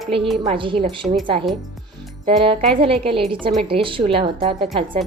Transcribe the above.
आपली ही माझी ही लक्ष्मीच आहे. तर काय झालं, एका लेडीजचा मी ड्रेस शिवला होता, तर खालचा.